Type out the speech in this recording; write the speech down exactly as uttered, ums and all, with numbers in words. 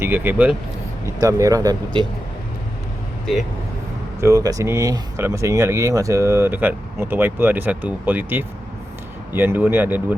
Tiga kabel, hitam, merah dan putih. Putih. So kat sini kalau masih ingat lagi, masa dekat motor wiper ada satu positif, yang dua ni ada dua.